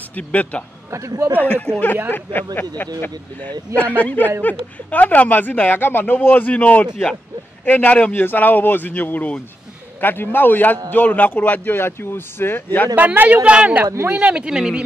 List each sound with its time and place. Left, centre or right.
0.1 s a woman's voice: left
0.9 s a man's voice: right
2.0 s a woman's voice: left
12.9 s speech: right; by 14.8 s centre